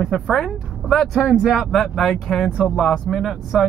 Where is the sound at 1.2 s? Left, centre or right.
Centre.